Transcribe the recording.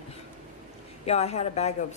Yeah, I had a bag of